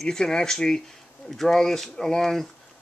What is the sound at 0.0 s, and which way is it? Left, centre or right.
Speech, centre.